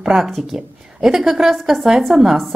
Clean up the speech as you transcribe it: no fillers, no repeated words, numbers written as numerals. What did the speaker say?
Практике. Это как раз касается нас.